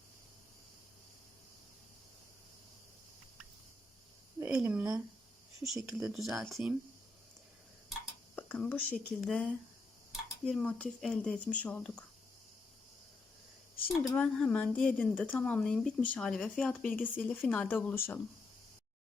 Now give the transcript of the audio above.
Ve elimle şu şekilde düzelteyim. Bakın bu şekilde bir motif elde etmiş olduk. Şimdi ben hemen diğerini de tamamlayayım. Bitmiş hali ve fiyat bilgisiyle finalde buluşalım.